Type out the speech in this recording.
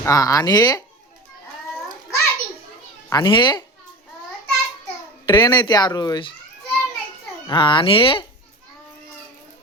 हा, आणि हे? आणि हे? ट्रेन आहे ते आरुष. हा, आणि हे?